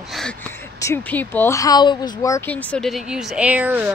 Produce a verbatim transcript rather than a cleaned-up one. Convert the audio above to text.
Two people, how it was working. So did it use air or